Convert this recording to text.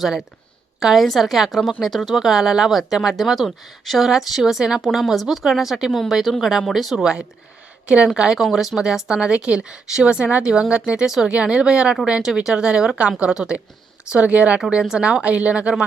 झालेत. काळेंसारखे आक्रमक नेतृत्व कळाला लावत त्या माध्यमातून शहरात शिवसेना पुन्हा मजबूत करण्यासाठी मुंबईतून घडामोडी सुरू आहेत. किरण काळे काँग्रेसमध्ये असताना देखील शिवसेना दिवंगत नेते स्वर्गीय अनिल भैया राठोड यांच्या विचारधारेवर काम करत होते. स्वर्गीय राठोड यांचं नाव अहिल्यानगर.